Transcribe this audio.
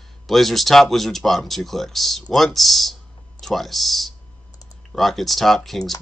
Blazers top, Wizards bottom, 2 clicks. Once, twice. Rockets top, Kings